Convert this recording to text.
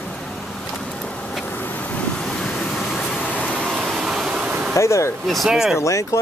Hey there. Yes, sir. Mr. Lanclos.